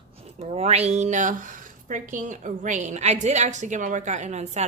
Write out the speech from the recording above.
Rain. Freaking rain. I did actually get my workout in on Saturday.